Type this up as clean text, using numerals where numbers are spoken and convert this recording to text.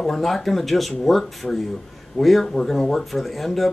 We're not going to just work for you. We're going to work for the